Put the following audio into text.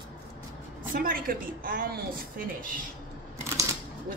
Somebody could be almost finished with